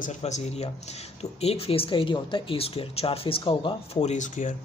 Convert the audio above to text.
Surface area. तो एक face का एरिया होता है ए स्क्वायर, चार फेस का होगा 4a square.